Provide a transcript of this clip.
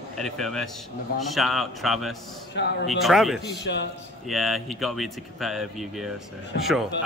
Anything I missed? Shout out Travis. Travis? Yeah, he got me into competitive Yu-Gi-Oh! So. Sure.